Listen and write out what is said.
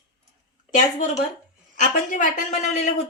त्याचबरोबर आपण जे वाटण बनवलेलं होतं.